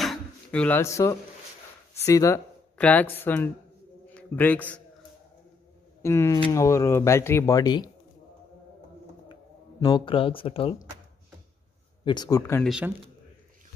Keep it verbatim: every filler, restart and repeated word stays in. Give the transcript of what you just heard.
We will also see the cracks and breaks in our battery body. No cracks at all. It's good condition.